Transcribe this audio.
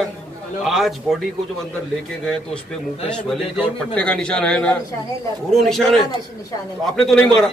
आज बॉडी को जब अंदर लेके गए तो उस पे मुंह पे स्वेलिंग का और पट्टे का निशान है ना? दोनों निशान है। तो आपने तो नहीं मारा।